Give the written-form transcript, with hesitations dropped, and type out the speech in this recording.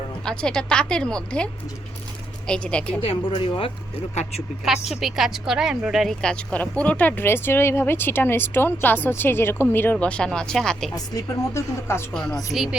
আচ্ছা, এটা তাঁতের মধ্যে। এই যে দেখেন, কিন্তু এমব্রয়ডারি ওয়ার্ক, এটা কাটচুপি কাজ। কাটচুপি কাজ করা, এমব্রয়ডারি কাজ করা, পুরোটা ড্রেস জুড়ে এইভাবে ছিটানো স্টোন প্লাস হচ্ছে যেরকম মিরর বসানো আছে হাতে। আর স্লিপের মধ্যেও কিন্তু কাজ করানো আছে। স্লিপের।